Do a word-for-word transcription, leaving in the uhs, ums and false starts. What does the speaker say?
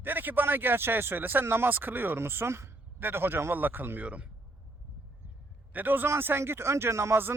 Dedi ki bana gerçeği söyle, sen namaz kılıyor musun? Dedi hocam vallahi kılmıyorum. Dedi o zaman sen git önce namazını